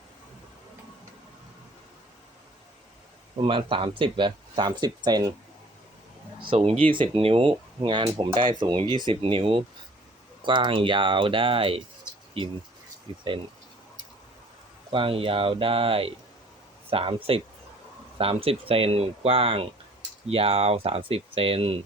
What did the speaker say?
ประมาณ30นะ30เซน สูง20นิ้ว งานผมได้สูง20นิ้ว กว้างยาวได้กี่เซน กว้างยาวได้30เซนกว้าง ยาว30เซน